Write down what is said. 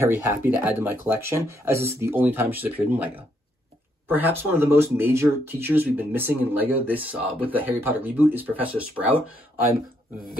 Very happy to add to my collection, as this is the only time she's appeared in LEGO. Perhaps one of the most major teachers we've been missing in LEGO this with the Harry Potter reboot is Professor Sprout. I'm